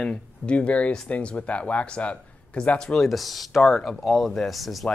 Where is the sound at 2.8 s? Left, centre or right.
Centre.